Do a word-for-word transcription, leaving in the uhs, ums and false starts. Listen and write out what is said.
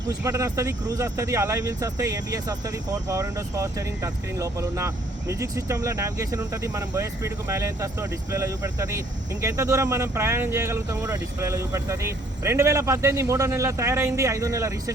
Push button వస్తుంది, cruise వస్తుంది, alloy wheels వస్తాయి, ఏబిఎస్ వస్తుంది, four power windows, power steering, touch screen. లోపల ఉన్న మ్యూజిక్ సిస్టంలో నావిగేషన్ ఉంటుంది. మనం పోయే స్పీడ్కు మైలేజ్ ఎంత వస్తుందో డిస్ప్లేలో చూపెడుతుంది. ఇంకెంత దూరం మనం ప్రయాణం చేయగలుగుతాం కూడా డిస్ప్లేలో చూపెడుతుంది. రెండు వేల పద్దెనిమిది మూడో నెల తయారైంది, ఐదో నెల రిజిస్ట్రేషన్.